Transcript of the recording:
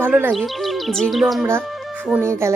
ভালো লাগে যেগুলো আমরা ফোনে।